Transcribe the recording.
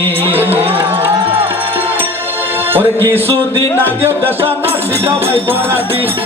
ওরে কিছুদিন আগে দেশা না ছিল ভাই পরাধীন।